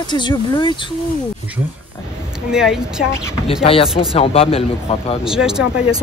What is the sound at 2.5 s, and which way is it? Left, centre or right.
Speech, centre.